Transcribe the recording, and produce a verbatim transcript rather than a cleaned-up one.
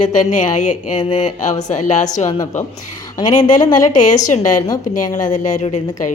തന്നെയായി എന്ന് അവസാനം ലാസ്റ്റ് വന്നപ്പം. അങ്ങനെ എന്തായാലും നല്ല ടേസ്റ്റ് ഉണ്ടായിരുന്നു. പിന്നെ ഞങ്ങൾ അതെല്ലാവരും കൂടി ഇരുന്ന് കഴിച്ചു.